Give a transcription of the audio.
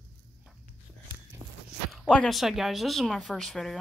Like I said, guys, this is my first video.